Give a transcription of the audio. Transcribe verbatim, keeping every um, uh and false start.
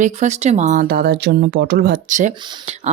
ব্রেকফাস্টে মা দাদার জন্য পটল ভাজছে।